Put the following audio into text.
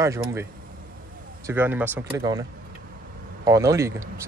Vamos ver. Você vê a animação, que legal, né? Ó, não liga.